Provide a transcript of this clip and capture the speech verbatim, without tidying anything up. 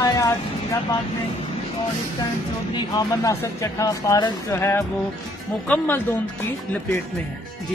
है आज वज़ीराबाद में और इस टाइम चौधरी आमर नासिर चट्ठा पार्क जो है वो मुकम्मल धुंध की लपेट में है। जी।